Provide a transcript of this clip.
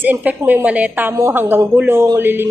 Disinfect mo yung maleta mo hanggang gulong, lilinis.